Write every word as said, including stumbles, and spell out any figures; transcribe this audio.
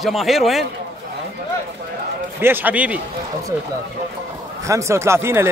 جماهير وين؟ بيش حبيبي؟ خمسة وثلاثين. خمسة وثلاثين.